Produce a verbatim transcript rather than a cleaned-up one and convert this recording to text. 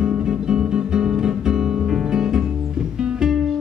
(no speech)